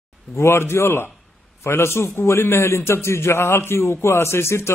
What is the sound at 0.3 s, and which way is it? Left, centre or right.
A man's voice, left.